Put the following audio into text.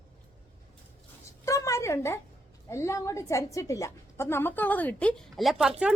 ഇഷ്ടംമാതിരിയുണ്ട്, എല്ലാം അങ്ങോട്ട് ചരിച്ചിട്ടില്ല. അപ്പൊ നമുക്കുള്ളത് കിട്ടി. അല്ലെ പറിച്ചോണ്ട്.